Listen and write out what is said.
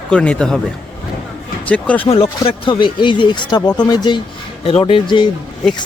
করে নিতে হবে। চেক করার সময় লক্ষ্য রাখতে হবে এই যে এক্সট্রা বটমে যেই রডের যে।